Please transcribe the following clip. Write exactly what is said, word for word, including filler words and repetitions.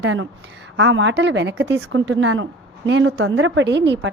ఆ మాటలు వెనక్కి తీసుకుంటున్నాను. నేను తొందరపడి నీ పట్ల.